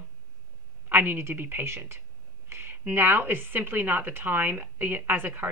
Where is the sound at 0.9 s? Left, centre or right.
Right.